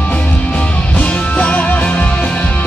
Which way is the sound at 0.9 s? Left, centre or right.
Left.